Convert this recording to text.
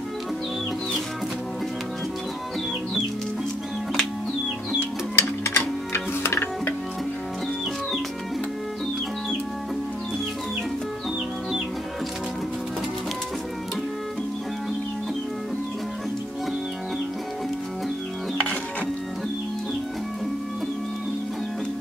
(no speech)